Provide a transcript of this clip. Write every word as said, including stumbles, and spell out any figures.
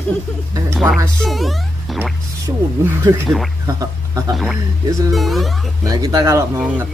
Eh, suara shoot shoot gitu. Ya, nah, kita kalau mau.